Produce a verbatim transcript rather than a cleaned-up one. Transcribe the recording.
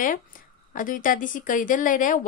ꯑꯗꯨ ꯑꯣꯏꯇꯥꯔꯗꯤ ꯁꯤ ꯀꯔꯤꯗ ꯂꯩꯔꯦ?